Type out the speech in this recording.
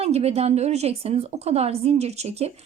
Hangi bedende örecekseniz o kadar zincir çekip.